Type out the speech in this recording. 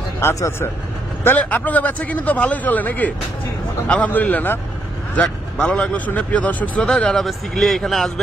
আচ্ছা আচ্ছা, তাহলে আপনাদের বেচা কিনে তো ভালোই চলে নাকি? আলহামদুলিল্লাহ। না যাক, ভালো লাগলো শুনে। প্রিয় দর্শক শ্রোতা, যারা বেসিক্যালি এখানে আসবে।